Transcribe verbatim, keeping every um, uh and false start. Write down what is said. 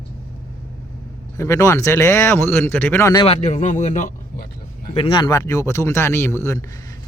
ไปนอนเสร็จแล้วมื้ออื่นก็สิไปนอนในวัดอยู่หรอกเนาะมื้ออื่นเนาะ วัดครับ เป็นงานวัดอยู่ปทุมธานีมื้ออื่น